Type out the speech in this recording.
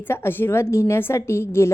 आशीर्वाद घेण्यासाठी गेला.